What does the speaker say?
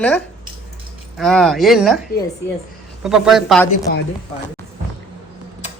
हा, येईल ना? येस. पप्पा, पा दे, पा दे, पा दे.